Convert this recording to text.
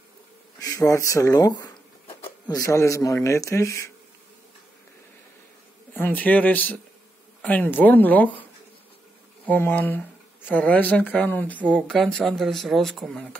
Schwarze Loch, das ist alles magnetisch. Und hier ist ein Wurmloch, wo man verreisen kann und wo ganz anderes rauskommen kann.